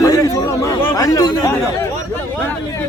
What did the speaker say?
சொல்லாமா?